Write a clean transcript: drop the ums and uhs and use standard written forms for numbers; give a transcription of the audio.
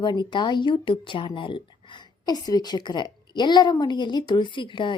Vanitha YouTube channel. S ವೀಕ್ಷಕರೇ, ಎಲ್ಲರ ಮನೆಯಲ್ಲಿ ತುಳಸಿ ಗಿಡ.